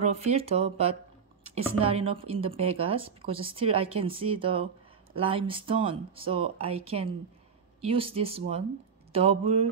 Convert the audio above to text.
Filter, but it's not enough in the bagasse because still I can see the limestone, so I can use this one double.